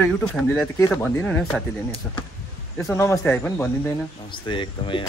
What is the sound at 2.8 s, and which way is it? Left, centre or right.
Speech, centre.